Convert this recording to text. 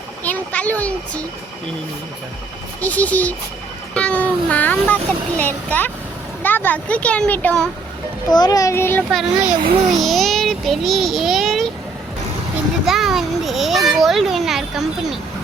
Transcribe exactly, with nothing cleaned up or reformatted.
எனக்கு பல்லு வந்துச்சு. நாங்கள் மாம்பாக்கத்தில் இருக்க தாபாக்கு கிளம்பிட்டோம். போகிற வழியில் பாருங்கள், எவ்வளோ ஏரி, பெரிய ஏரி. இதுதான் வந்து gold winner company.